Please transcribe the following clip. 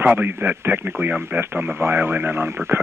Probably that technically I'm best on the violin and on percussion.